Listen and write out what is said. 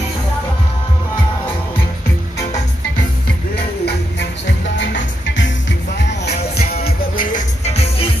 Far, far away.